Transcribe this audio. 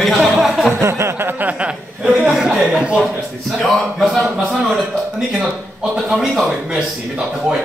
Ihan sama. Ne oli nyrkkeilijän podcastissa. Mä sanoin, että Niki sanoi, että ottakaa mitalit messiin, mitä olette voittaneet.